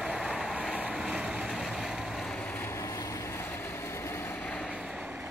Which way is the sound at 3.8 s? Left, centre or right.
Left.